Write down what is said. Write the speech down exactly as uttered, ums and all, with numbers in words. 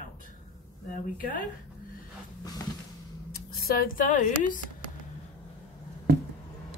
There we go. So those.